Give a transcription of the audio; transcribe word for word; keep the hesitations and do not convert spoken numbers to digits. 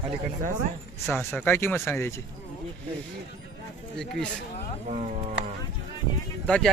अलीकडं सहा सहा. काय किंमत सांगायची? एकवीस. दाती.